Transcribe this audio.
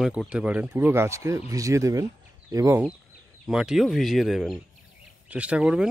করতে পারেন, পুরো গাছকে ভিজিয়ে দেবেন এবং মাটিও ভিজিয়ে দেবেন। চেষ্টা করবেন।